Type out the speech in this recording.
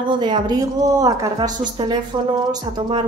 Algo de abrigo, a cargar sus teléfonos, a tomar